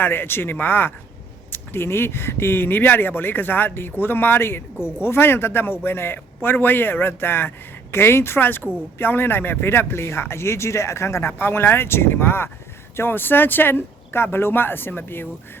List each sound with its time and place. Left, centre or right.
0.0 s a man's voice: left